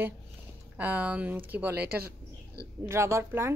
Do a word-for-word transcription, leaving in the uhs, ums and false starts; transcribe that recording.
কি বলে এটা, রাবার প্লান্ট।